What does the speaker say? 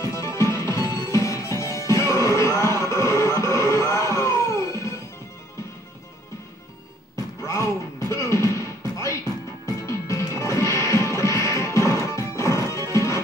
Round two, fight!